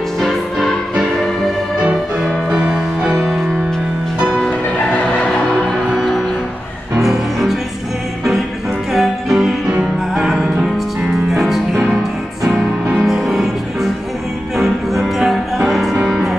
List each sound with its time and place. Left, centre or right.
0.2 s music: centre
1.8 s music: centre
5.9 s music: centre
7.0 s music: centre
8.9 s music: centre
13.0 s music: centre